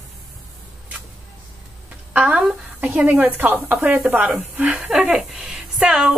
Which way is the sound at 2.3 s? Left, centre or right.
Centre.